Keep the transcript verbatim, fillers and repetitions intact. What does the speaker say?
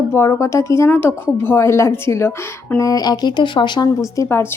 বড় কথা কি জানো তো, খুব ভয় লাগছিল, মানে একই তো শ্মশান, বুঝতেই পারছো।